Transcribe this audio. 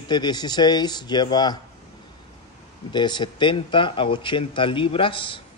T16 lleva de 70 a 80 libras.